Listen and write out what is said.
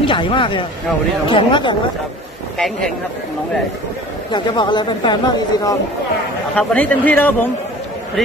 ใหญ่มากเลย แข็งนะแข็งไหม แข็งแข็งครับน้องใหญ่ อยากจะบอกอะไรแฟนๆบ้างอินทรีทอง ครับวันนี้เต็มที่แล้วครับผม